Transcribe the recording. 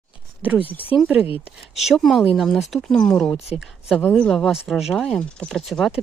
Друзі, всім привіт! Щоб малина в наступному році завалила вас врожаєм, попрацювати.